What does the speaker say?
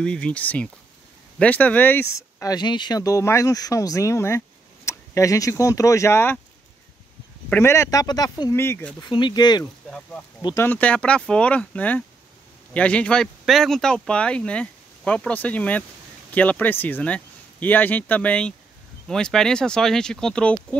2025. Desta vez a gente andou mais um chãozinho, né? E a gente encontrou já a primeira etapa da formiga, do formigueiro, botando terra para fora, né? E a gente vai perguntar ao pai, né, qual o procedimento que ela precisa, né? E a gente também, numa experiência só, a gente encontrou o